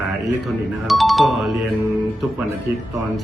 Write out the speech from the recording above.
อิเล็กทรอนิกส์นะครับ ก็เรียนทุกวันอาทิตย์ตอน